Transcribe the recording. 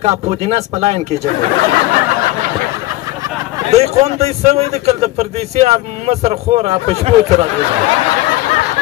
کا پودینه په لاین کې جګ. دی قوم دی سوی دی کل د پردیسي مصر خور په شپو کې راغلی.